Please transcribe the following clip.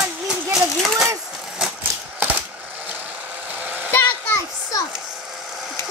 Want me to get the viewers? That guy sucks.